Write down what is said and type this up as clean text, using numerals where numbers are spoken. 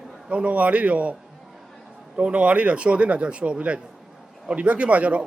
တုံတုံဟာလေးတွေရောတုံတုံဟာလေးတွေလျှော်တင်တာကြောင့်လျှော်ပေးလိုက်တယ်။ဟောဒီဘက်ခေတ်မှာကျတော့။